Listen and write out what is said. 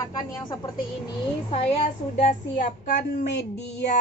Yang seperti ini, saya sudah siapkan media.